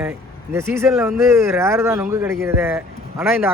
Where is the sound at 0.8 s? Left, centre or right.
Centre.